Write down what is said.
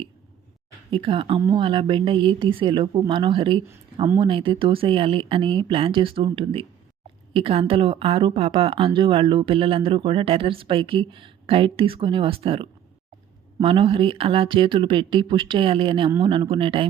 ఇక అమ్ము అలా బెండ్ అయ్యి తీసేలోపు మనోహరి అమ్మునైతే తోసేయాలి అని ప్లాన్ చేస్తూ ఉంటుంది. ఇక అంతలో ఆరు పాప అంజు వాళ్ళు పిల్లలందరూ కూడా టెర్రస్ పైకి కైట్ తీసుకొని వస్తారు. మనోహరి అలా చేతులు పెట్టి పుష్ చేయాలి అని అమ్మును అనుకునే టైం.